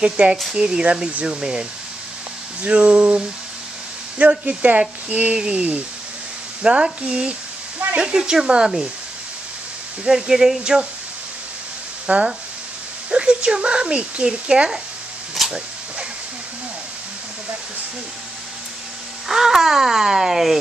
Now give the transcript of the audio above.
At that kitty. Let me zoom in. Zoom. Look at that kitty. Rocky, look at your mommy. You gonna get Angel? Huh? Look at your mommy, kitty cat. No, I'm gonna go back to sleep. Hi.